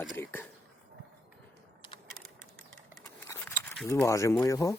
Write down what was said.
Зважимо його.